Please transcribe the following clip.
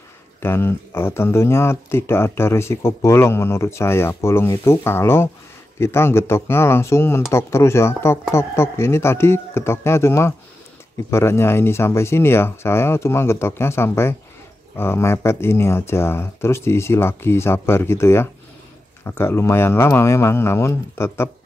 Dan tentunya tidak ada risiko bolong menurut saya. Bolong itu kalau kita getoknya langsung mentok terus ya, tok tok tok. Ini tadi getoknya cuma ibaratnya ini sampai sini ya, saya cuma getoknya sampai mepet ini aja, terus diisi lagi, sabar gitu ya. Agak lumayan lama memang, namun tetap.